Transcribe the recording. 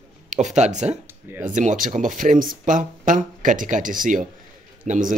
Of thirds, eh? Yeah. Lazima uhakikishe kwamba frames pa pa katikati, sio? Na.